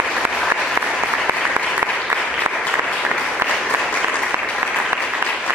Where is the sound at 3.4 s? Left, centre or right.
Right.